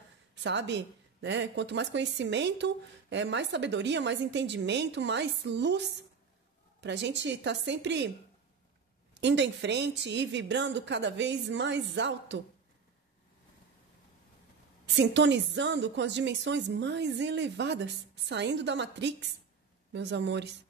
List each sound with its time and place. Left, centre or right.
0.4 s speech: right
9.2 s speech: right
15.0 s speech: right